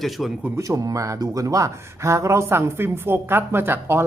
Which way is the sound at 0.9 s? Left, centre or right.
Right.